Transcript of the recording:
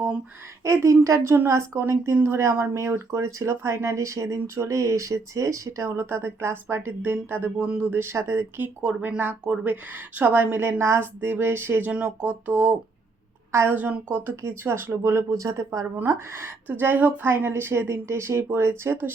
এই দিনটার জন্য আজকে অনেক দিন ধরে আমার মেয়ে ওয়েট করেছিল, ফাইনালি সেদিন চলে এসেছে। সেটা হলো তাদের ক্লাস পার্টির দিন। তাদের বন্ধুদের সাথে কি করবে না করবে, সবাই মিলে নাচ দেবে, সেই জন্য কত আয়োজন কত কিছু আসলে বলে বোঝাতে পারবো না। তো যাই হোক, ফাইনালি সে দিনটা এসেই পড়েছে। তো।